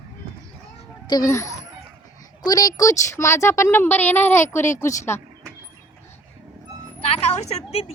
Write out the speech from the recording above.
ते बघा कुरेकुच, माझा पण नंबर येणार आहे कुरेकुचला. काकावर शक्ती.